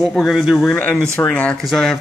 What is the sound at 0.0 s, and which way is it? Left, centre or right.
Speech, centre.